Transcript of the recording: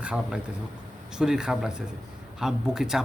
খারাপ লাগতেছে, শরীর খারাপ লাগতেছে, হাত বুকে চাপ।